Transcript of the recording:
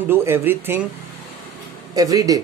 Do everything every day.